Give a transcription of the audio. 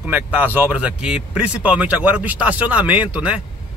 Como é que tá as obras aqui, principalmente agora do estacionamento, né?